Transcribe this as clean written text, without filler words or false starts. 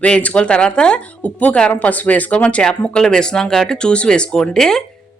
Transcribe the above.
వేయించుకోవాలి. తర్వాత ఉప్పు, కారం, పసుపు వేసుకోవాలి. మనం చేప ముక్కలు వేస్తున్నాం కాబట్టి చూసి వేసుకోండి.